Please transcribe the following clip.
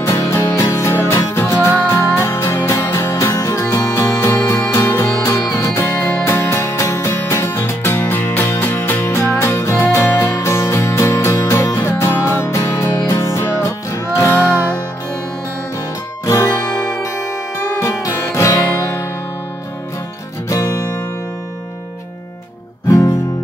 Me, it's so fucking clear. Nightmares, they come me, it's so fucking clear.